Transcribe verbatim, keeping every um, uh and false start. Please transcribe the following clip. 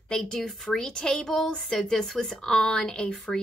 They do free tables, so this was on a free